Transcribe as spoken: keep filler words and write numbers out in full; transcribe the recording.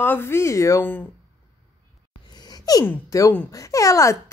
Avião. Então ela.